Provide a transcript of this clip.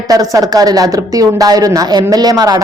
സർക്കാരിൽ അതൃപ്തിയുണ്ടായിരുന്ന MLA-മാർ.